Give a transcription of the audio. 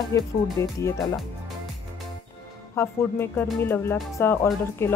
हे fruit देते आहे त्याला. हा फूड मेकर मी लवलॅबचा ऑर्डर केला.